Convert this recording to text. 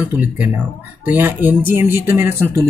संतुलित करना होगा। तो यहाँ Mg Mg तो मेरा संतुलित।